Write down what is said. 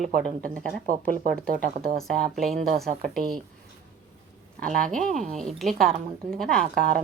పొడి ఉంటుంది కదా, పప్పుల పొడితో ఒక దోశ, ప్లెయిన్ దోశ ఒకటి, అలాగే ఇడ్లీ కారం ఉంటుంది కదా, ఆ కారం.